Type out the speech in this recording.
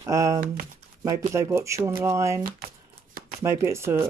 Maybe they watch you online. Maybe it's a